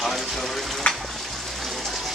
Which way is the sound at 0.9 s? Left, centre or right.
Centre.